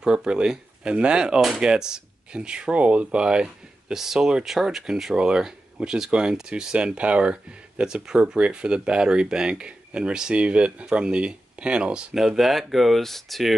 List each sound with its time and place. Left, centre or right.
0.0 s speech: centre
3.9 s speech: centre
12.1 s speech: centre